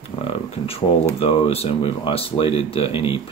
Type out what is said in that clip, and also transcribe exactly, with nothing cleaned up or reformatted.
uh, control of those, and we've isolated uh, any